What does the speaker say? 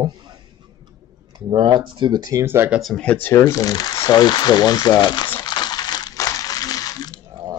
Congrats to the teams that got some hits here, and sorry to the ones that